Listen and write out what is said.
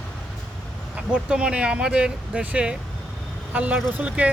বর্তমানে আমাদের দেশে আল্লাহ রসুলকে।